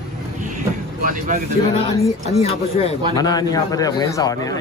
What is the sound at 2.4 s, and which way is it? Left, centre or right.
Speech, centre.